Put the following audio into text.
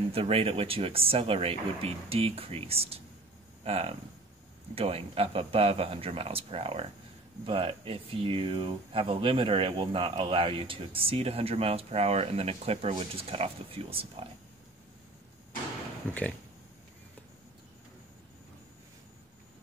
The rate at which you accelerate would be decreased going up above 100 miles per hour. But if you have a limiter, it will not allow you to exceed 100 miles per hour, and then a clipper would just cut off the fuel supply. Okay.